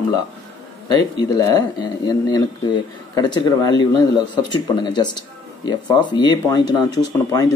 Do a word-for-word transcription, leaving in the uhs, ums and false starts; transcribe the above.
Right? இதில் எனக்கு கிடைச்சிருக்கிற வேல்யூலாம் இதில் சப்ஸ்டியூட் பண்ணுங்க. Just f of a point, நான் சூஸ் பண்ண பாயிண்ட்.